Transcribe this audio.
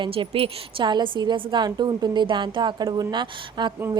అని చెప్పి చాలా సీరియస్గా అంటూ ఉంటుంది. దాంతో అక్కడ ఉన్న.